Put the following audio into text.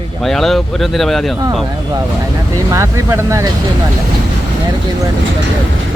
അയാൾ ഒരു നിരപരാധിയാണ്. അതിനകത്ത് ഈ മാറ്റിപ്പെടുന്ന കക്ഷിയൊന്നുമല്ല, നേരത്തെ ഇതുമായിട്ടൊന്നും ബന്ധമില്ല.